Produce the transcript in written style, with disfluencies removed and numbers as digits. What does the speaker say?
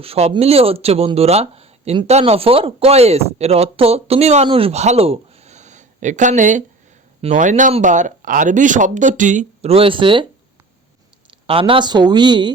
সব মিলিয়ে হচ্ছে বন্ধুরা ইনতা নফর কয়েস, এর অর্থ তুমি মানুষ ভালো। এখানে 9 নাম্বার আরবি শব্দটি রয়েছে আনা সৌই।